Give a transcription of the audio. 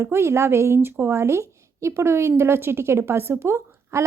ఇలా వేయించుకోవాలి. ఇప్పుడు ఇందులో చిటికెడు పసుపు,